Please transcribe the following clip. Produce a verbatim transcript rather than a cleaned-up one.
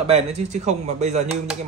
Bền nữa chứ chứ không mà bây giờ như những cái.